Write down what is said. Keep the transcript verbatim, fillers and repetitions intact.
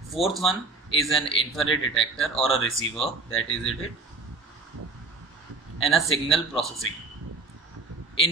Fourth one is an infrared detector or a receiver, that is it, and a signal processing. In